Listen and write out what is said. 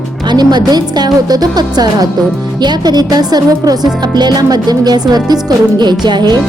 आणि मध्येच काय होतं, तो कच्चा राहतो. याकरिता सर्व प्रोसेस आपल्याला मध्यम गॅसवरतीच करून घ्यायची आहे.